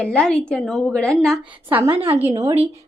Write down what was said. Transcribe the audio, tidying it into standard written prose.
ಎಲ್ಲ ರೀತಿಯ ನೋವುಗಳನ್ನು ಸಮನಾಗಿ ನೋಡಿ.